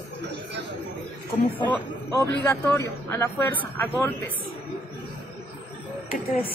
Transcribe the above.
¿Cómo fue? Obligatorio, a la fuerza, a golpes. ¿Qué te decía?